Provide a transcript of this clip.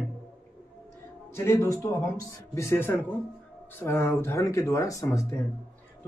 चलिए दोस्तों, अब हम विशेषण को उदाहरण के द्वारा समझते हैं। तो